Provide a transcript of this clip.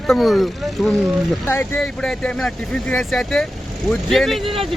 అయితే ఇప్పుడైతే ఏమైనా టిఫిన్ తినేసి అయితే ఉజ్జయిని.